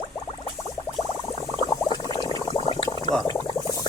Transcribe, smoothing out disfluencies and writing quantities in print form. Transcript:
Wah.